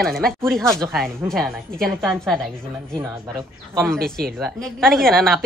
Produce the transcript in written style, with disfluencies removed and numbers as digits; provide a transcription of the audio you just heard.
নাই, মই পুৰি খাওঁত জোখাই আনিম, শুনছা নাই? তেতিয়া টাইম চাই 2.5 কেজিমান যি নহওক বাৰু, কম বেছি হ'লেও। তাৰমানে কি জানা।